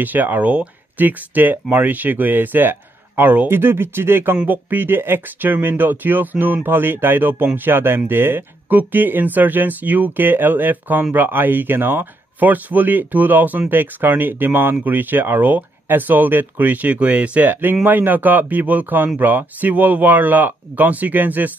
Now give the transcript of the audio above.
Aro chicks te marishe koi ase. Aro etu piche te Kangpokpi te ex chairman toh 12 noon phale tai toh pongcha time te Kuki insurgents UKLF khan pra ahi kena forcefully 2000 tax karne demand kurishe aro assaulted kurishe koi ase. Liangmai Naga people khan pra civil war la consequences.